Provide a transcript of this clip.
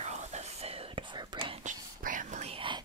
All the food for Brambly.